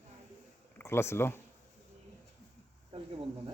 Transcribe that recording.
খোলা ছিল। কালকে বন্ধ না।